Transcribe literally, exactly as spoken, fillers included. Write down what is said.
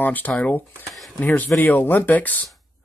Launch title. And here's Video Olympics.